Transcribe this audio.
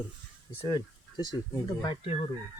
বুঝছেন? দিছি। এই যে। বাইটে হরু।